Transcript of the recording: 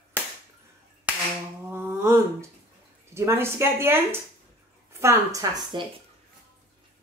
Pond. Did you manage to get the end? Fantastic.